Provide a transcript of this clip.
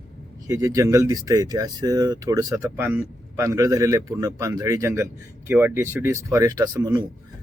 हे जे जंगल दिसतंय ते असं थोडंसं आता पानगळ झालेलं आहे, पूर्ण पानझडी जंगल किंवा डेसिडियस फॉरेस्ट असं म्हणू.